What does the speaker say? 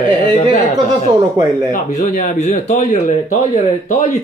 E cosa sono quelle? No, bisogna toglierle, togli.